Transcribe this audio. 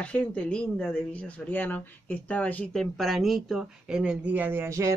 Gente linda de Villa Soriano que estaba allí tempranito en el día de ayer.